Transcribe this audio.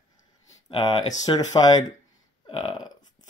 It's certified.